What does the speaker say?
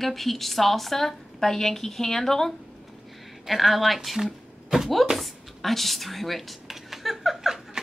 Peach Salsa by Yankee Candle. And I like to, whoops, I just threw it.